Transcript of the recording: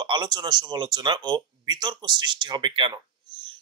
আলোচনা সমালোচনা ও বিতর্ক সৃষ্টি হবে কেন?